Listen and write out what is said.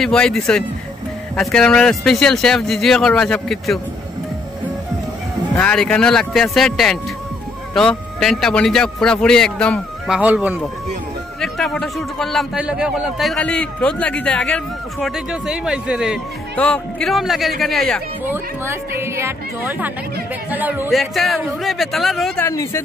বয়াই দিছইন। আজকের আমরা special chef জিজুয়ে করবা সব কিছু। আর এখানেও লাগতে আছে টেন্ট, তো টেন্টটা বনি যাক, পুরাপুরি একদম মাহল বনবো। একটা ফটোশুট করলাম, তাইর লগে করলাম, তাইর খালি রোদ লাগি যায়, আগের শর্টেজও সেম আইছে রে। তো কিরকম লাগে এখানে আইয়া? বহুত মস্ত এরিয়া, জল ঠান্ডা, কিন্তু বেতালা রোদ। একটা উপরে বেতালা রোদ আর নিচে।